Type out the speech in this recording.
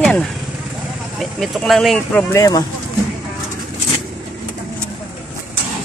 Yan. Mituknang na ing problema.